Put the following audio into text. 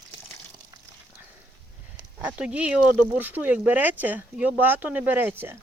А тоді його до борщу, як береться, його багато не береться.